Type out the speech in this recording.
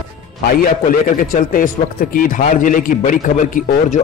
आइए आपको लेकर के चलते हैं इस वक्त की धार जिले की बड़ी खबर की ओर, जो